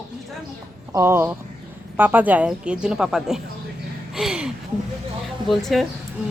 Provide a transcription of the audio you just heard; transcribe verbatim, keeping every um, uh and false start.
ও পাপা যায় আর কি, এর জন্য পাপা দেয় বলছে।